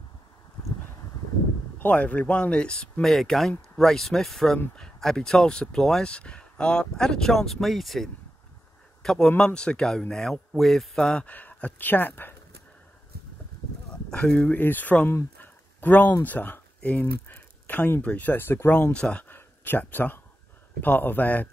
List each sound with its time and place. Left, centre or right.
1.8 s speech: left
3.1 s speech: centre
11.2 s speech: left
14.1 s speech: centre
14.5 s speech: left
15.0 s a sound: left
16.3 s speech: left
19.2 s a sound: left
20.8 s speech: left